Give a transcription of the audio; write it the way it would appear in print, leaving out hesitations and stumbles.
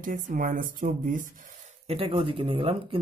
X minus 24, এটাকে ওদিকে নিয়ে গেলাম।